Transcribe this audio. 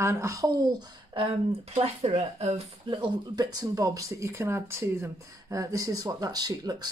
And a whole plethora of little bits and bobs that you can add to them. This is what that sheet looks